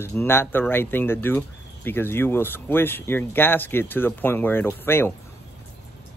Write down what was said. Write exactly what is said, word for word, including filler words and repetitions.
Not the right thing to do, because you will squish your gasket to the point where it'll fail.